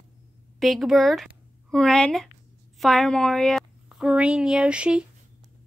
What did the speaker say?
Big Bird, Ren, Fire Mario, Green Yoshi.